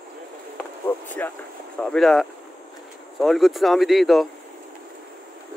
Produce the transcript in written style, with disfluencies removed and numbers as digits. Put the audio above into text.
Oops, yeah. Sa kabila. So all goods na kami dito.